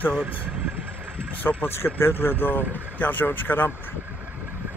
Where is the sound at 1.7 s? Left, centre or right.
Left.